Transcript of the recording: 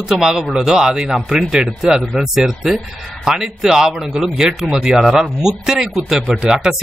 பொருத்தமாக உள்ளதோ அதை நாம் பிரிண்ட் எடுத்து அதனுடன் சேர்த்து அனைத்து ஆவணங்களும் ஏற்றுமதியாளரால் முத்திரை குத்தப்பட்டு.